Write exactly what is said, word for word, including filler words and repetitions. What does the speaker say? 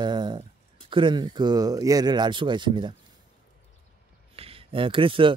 그런 그 예를 알 수가 있습니다. 그래서.